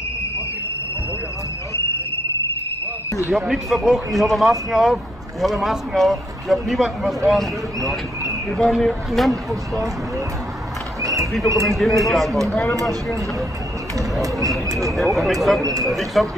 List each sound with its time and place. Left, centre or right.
3.3 s speech: centre
11.0 s horse: right
11.6 s speech: centre
14.8 s speech: centre